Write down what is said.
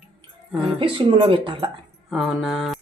కలిపి సిమ్లో పెట్టాల. అవునా?